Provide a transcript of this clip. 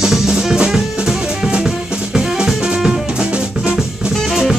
(no speech)